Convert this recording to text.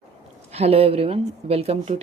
Hello everyone, welcome to.